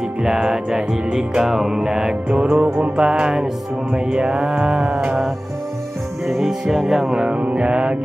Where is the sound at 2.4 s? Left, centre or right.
Right.